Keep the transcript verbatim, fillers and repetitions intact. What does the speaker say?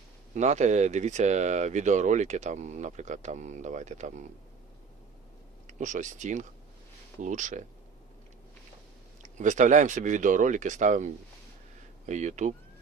Нате, дивіться відеоролики, там, наприклад, там, давайте там, ну що, Sting, лучше. Виставляємо собі відеоролики, ставимо в YouTube.